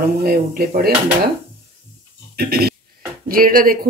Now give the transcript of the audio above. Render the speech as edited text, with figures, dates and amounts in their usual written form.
গরম হয়ে উঠলে পরে আমরা জিরেটা দেখুন।